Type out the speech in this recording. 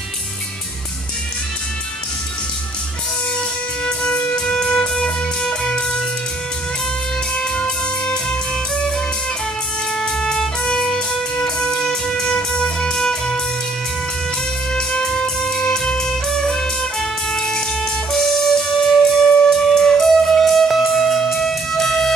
(no speech)